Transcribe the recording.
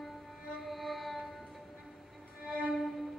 (no speech)